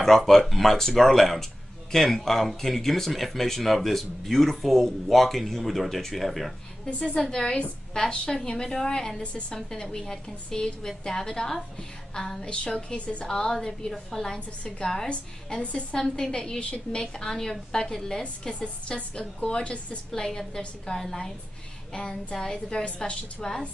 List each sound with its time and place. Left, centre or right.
0.0 s speech: centre
7.0 s a woman's voice: centre
15.6 s a woman's voice: left
16.0 s a woman's voice: centre
18.5 s a woman's voice: left
20.1 s a woman's voice: centre